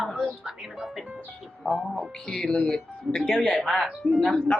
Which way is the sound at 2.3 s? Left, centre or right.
Centre.